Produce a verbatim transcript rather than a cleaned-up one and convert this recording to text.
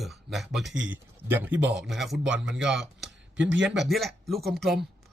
นะบางทีอย่างที่บอกนะฮะฟุตบอลมันก็เพี้ยนๆแบบนี้แหละ ลูกกลมๆ